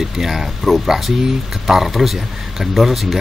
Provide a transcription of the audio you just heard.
Unitnya beroperasi getar terus ya, kendor, sehingga